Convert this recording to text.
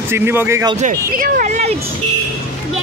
ଚିନି ପକେଇ ଖାଉଛେ। ଟିକେ ଭଲ ଲାଗୁଛି।